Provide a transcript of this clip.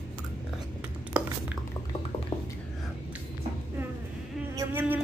Yum, yum, yum.